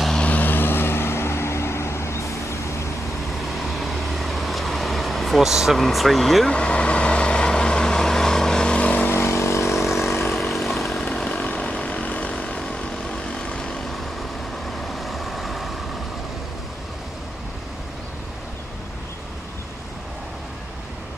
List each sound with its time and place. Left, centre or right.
0.2 s vehicle: left
3.8 s vehicle: centre
5.8 s speech: centre
6.5 s vehicle: centre
9.0 s vehicle: left
10.4 s a sound: centre
11.1 s chainsaw: centre
11.3 s vehicle: left
14.9 s vehicle: centre